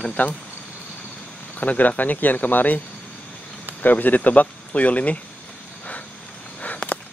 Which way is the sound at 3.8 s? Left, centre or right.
Left.